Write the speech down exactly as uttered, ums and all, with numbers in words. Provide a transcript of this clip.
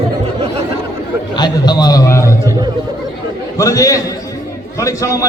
આજે તમારો વારો છે. ગુરુજી, થોડીક ક્ષણોમાં.